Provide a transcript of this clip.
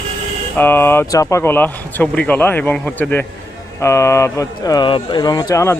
চাপা কলা, ছবরি কলা এবং হচ্ছে যে এবং হচ্ছে আনাজ।